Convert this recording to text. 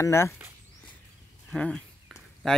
Nữa. Đây.